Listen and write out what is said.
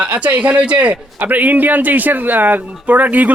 আচ্ছা, এখানে ওই যে আপনার ইন্ডিয়ান যে ইসের প্রোডাক্ট।